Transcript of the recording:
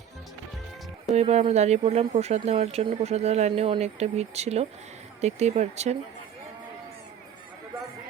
তো এবার আমরা দাঁড়িয়ে পড়লাম প্রসাদ নেওয়ার জন্য। প্রসাদ নেওয়ার লাইনে অনেকটা ভিড় ছিল, দেখতেই পাচ্ছেন।